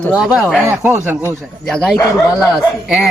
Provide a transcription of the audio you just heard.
হ্যাঁ, কওছাইন, কওছাইন। জাগা ইখান বালা আছে। হ্যাঁ।